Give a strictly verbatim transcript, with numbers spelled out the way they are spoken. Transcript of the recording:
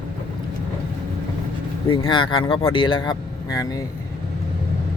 วิ่งห้าคันก็พอดีแล้วครับ งานนี้